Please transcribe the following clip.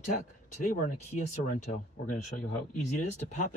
Tech. Today we're in a Kia Sorento. We're going to show you how easy it is to pop